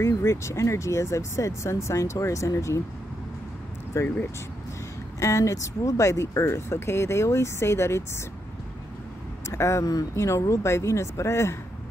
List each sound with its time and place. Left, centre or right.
0.0 s speech: left
3.9 s speech: left
5.2 s speech: left
9.5 s speech: left